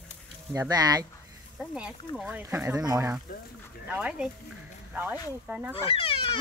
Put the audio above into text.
Giờ tới ai? Tới mẹ xí muội. Mẹ xí muội hả? Đổi đi. Đổi đi coi nó có.